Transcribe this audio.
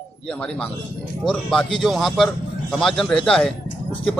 ये हमारी मांग रही है। और बाकी जो वहाँ पर समाजजन रहता है उसके।